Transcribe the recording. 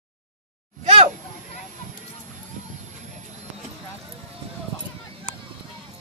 Go!